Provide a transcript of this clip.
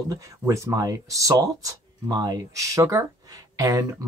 With my salt, my sugar, and